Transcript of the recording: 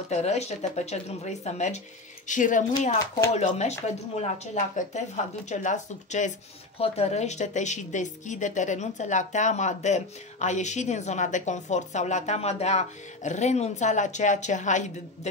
Hotărăște-te pe ce drum vrei să mergi și rămâi acolo, mergi pe drumul acela că te va duce la succes. Hotărăște-te și deschide-te, renunță la teama de a ieși din zona de confort sau la teama de a renunța la ceea ce ai de